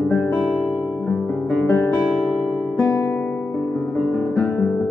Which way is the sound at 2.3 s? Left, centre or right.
Centre.